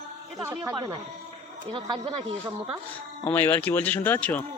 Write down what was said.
এসব থাকবে নাকি? এসব থাকবে নাকি? এসব মোটা। ওমা, এবার কি বলছে শুনতে পাচ্ছ?